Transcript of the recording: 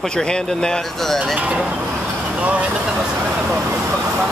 Put your hand in that. Esto de adentro. No, ahí mételo así, mételo.